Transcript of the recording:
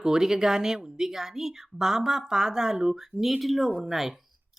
కోరికగానే ఉంది గాని బాబా పాదాలు నీటిలో ఉన్నాయి.